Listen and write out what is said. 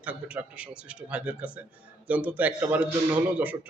থাকবে ট্রাক্টর সংশ্লিষ্ট ভাইদের কাছে যে অন্তত একটা বারের জন্য হলেও যশোর।